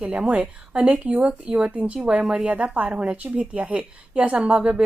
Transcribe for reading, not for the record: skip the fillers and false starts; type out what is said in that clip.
केल्यामुळे अनेक युवक युवतींची वयमर्यादा पार होण्याची भीती आहे. या संभाव्य.